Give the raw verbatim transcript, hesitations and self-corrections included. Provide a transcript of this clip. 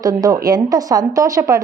ఎంత సంతోషపడుతుందో.